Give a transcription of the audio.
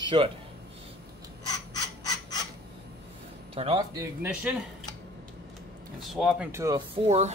Should. Turn off the ignition and swapping to a 4.